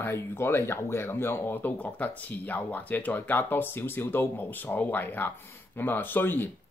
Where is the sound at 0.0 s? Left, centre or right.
Left.